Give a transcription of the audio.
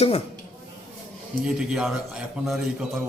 না। এটা কি আর এখন আর এই কথা?